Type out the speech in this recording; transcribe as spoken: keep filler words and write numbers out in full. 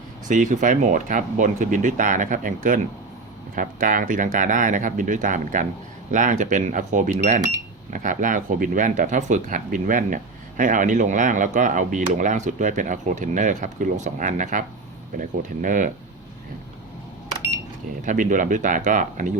C คือ flight mode ครับ บนคือบินด้วยตานะครับ angle นะครับกลางตีลังกาได้นะครับ บินด้วยตาเหมือนกัน ล่างจะเป็น acro บินแว่นนะครับ ล่าง acro บินแว่น แต่ถ้าฝึกหัดบินแว่นเนี่ย ให้เอาอันนี้ลงล่างแล้วก็เอา B ลงล่างสุดด้วยเป็น acro trainer ครับ คือลง สอง อันนะครับ เป็น acro trainer โอเคถ้าบินโดยลำด้วยตาก็อันนี้อยู่